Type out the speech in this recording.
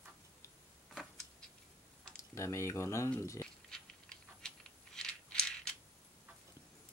그 다음에 이거는 이제.